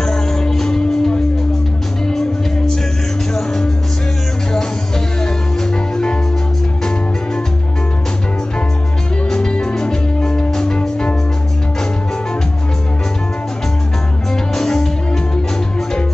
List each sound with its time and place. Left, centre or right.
0.0 s music: centre
5.2 s music: centre
9.3 s music: centre
14.5 s music: centre